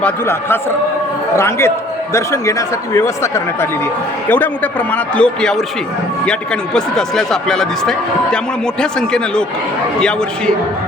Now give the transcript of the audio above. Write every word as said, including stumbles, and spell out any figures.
बाजूला खास रांगेत दर्शन घेण्यासाठी व्यवस्था करण्यात आलेली आहे. एवढ्या मोठ्या प्रमाणात लोक यावर्षी या ठिकाणी उपस्थित असल्याचं आपल्याला दिसतंय. त्यामुळे मोठ्या संख्येनं लोक यावर्षी.